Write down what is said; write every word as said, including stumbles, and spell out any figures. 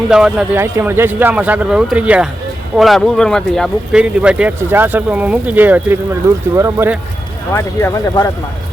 અમદાવાદના. અહીંથી હમણાં જઈશું. આમાં સાગરભાઈ ઉતરી ગયા ઓલા ઉબરમાંથી. આ બુક કરી હતી ભાઈ ટેક્સી, ચારસો રૂપિયામાં મૂકી ગઈ ત્રીસ કિલોમીટર દૂરથી, બરોબર છે. વાંચી સીધા વંદે ભારતમાં.